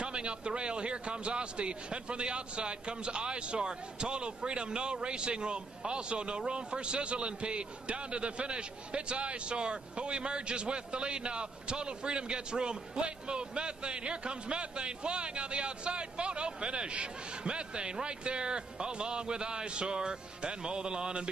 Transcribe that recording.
Coming up the rail, here comes Osti, and from the outside comes Eyesore. Total Freedom, no racing room. Also no room for Sizzlin' P. Down to the finish, it's Eyesore who emerges with the lead now. Total Freedom gets room. Late move, Methane. Here comes Methane flying on the outside. Photo finish. Methane right there along with Eyesore and Mow the Lawn and.